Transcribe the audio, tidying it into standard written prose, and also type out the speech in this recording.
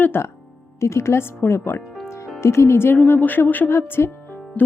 তিথি class 4-এ পড়ে। তিথি নিজের রুমে বসে বসে ভাবছে।